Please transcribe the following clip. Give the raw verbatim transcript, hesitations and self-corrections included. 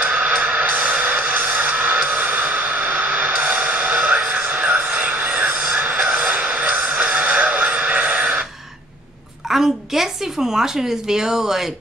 I'm guessing from watching this video, like,